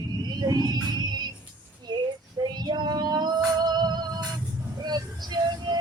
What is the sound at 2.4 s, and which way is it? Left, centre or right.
Child singing, right.